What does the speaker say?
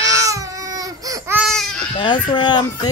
That's where I'm